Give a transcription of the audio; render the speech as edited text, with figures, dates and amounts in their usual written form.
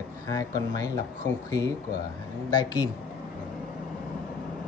Hai con máy lọc không khí của hãng Daikin.